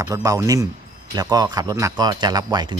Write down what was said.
ขับรถเบานิ่ม แล้วก็ขับรถหนักก็จะรับไหวถึง